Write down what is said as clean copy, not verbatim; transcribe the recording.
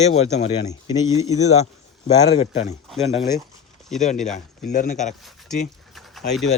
ഇതേപോലത്തെ മറിയാണ്. പിന്നെ ഇതാ വേറൊരു കെട്ടാണ്. ഇത് കണ്ടങ്ങൾ, ഇത് കണ്ടില്ല, പില്ലറിന് കറക്റ്റ് ആയിട്ട്.